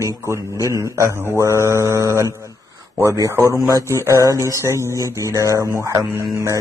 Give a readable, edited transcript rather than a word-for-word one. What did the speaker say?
كل الأهوال، وبحرمة آل سيدنا محمد.